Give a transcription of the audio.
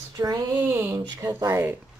Strange, because I